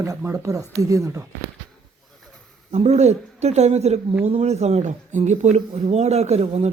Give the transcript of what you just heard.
മടപ്പുര സ്ഥിതി ചെയ്യുന്നു കേട്ടോ. നമ്മളിവിടെ എത്ര ടൈം വെച്ചാൽ 3 മണി സമയം കേട്ടോ. എങ്കിൽ പോലും ഒരുപാട് ആൾക്കാർ വന്നിട്ട്.